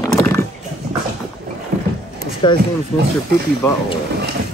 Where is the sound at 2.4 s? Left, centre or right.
Centre.